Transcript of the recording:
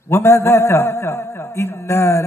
وما ذاك إلا.